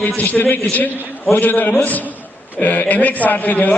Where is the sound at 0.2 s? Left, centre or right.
Left.